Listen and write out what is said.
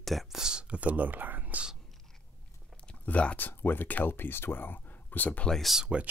Depths of the lowlands. That where the Kelpies dwell was a place where